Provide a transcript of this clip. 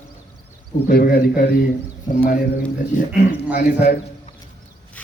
उपविभागीय अधिकारी सन्मान्य रवींद्रजी माने साहेब.